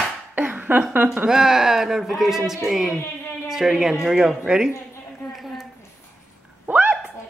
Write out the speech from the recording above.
Ah, notification screen. Let's try it again. Here we go. Ready? Okay. What?